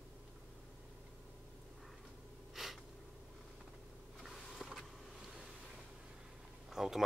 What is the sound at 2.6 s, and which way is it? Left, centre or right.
Gasp, centre.